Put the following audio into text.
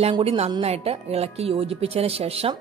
എല്ലാം കൂടി നന്നായിട്ട് ഇളക്കി യോജിപ്പിച്ചതിന് ശേഷം.